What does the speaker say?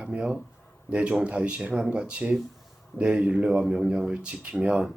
내 종 다윗이 행함같이 내 율례와 명령을 지키면.